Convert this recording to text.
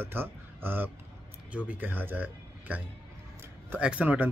था, जो भी कहा जाए क्या ही। तो एक्शन बटन।